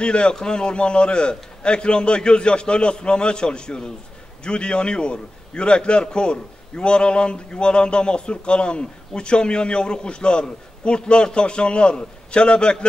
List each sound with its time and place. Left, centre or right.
0.0 s a man's voice: left